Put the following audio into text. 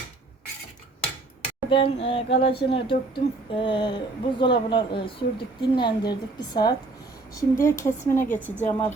Ben galajını döktüm. Buzdolabına sürdük, dinlendirdik bir saat. Şimdi kesimine geçeceğim.